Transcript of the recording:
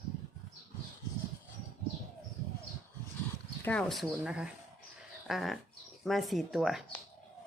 90 นะคะ มาสี่ตัว